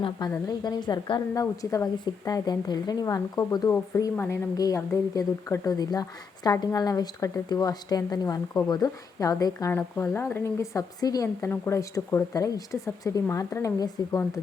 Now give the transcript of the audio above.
ಏನಪ್ಪ ಅಂತಂದರೆ, ಈಗ ನೀವು ಸರ್ಕಾರದಿಂದ ಉಚಿತವಾಗಿ ಸಿಗ್ತಾ ಇದೆ ಅಂತ ಹೇಳಿದ್ರೆ ನೀವು ಅನ್ಕೋಬೋದು, ಫ್ರೀ ಮನೆ, ನಮಗೆ ಯಾವುದೇ ರೀತಿಯ ದುಡ್ಡು ಕಟ್ಟೋದಿಲ್ಲ, ಸ್ಟಾರ್ಟಿಂಗಲ್ಲಿ ನಾವು ಎಷ್ಟು ಕಟ್ಟಿರ್ತೀವೋ ಅಷ್ಟೇ ಅಂತ ನೀವು ಅನ್ಕೋಬೋದು. ಯಾವುದೇ ಕಾರಣಕ್ಕೂ ಅಲ್ಲ. ಆದರೆ ನಿಮಗೆ ಸಬ್ಸಿಡಿ ಅಂತಲೂ ಕೂಡ ಇಷ್ಟು ಕೊಡ್ತಾರೆ. ಇಷ್ಟು ಸಬ್ಸಿಡಿ ಮಾತ್ರ ನಿಮಗೆ ಸಿಗುವಂಥದ್ದು.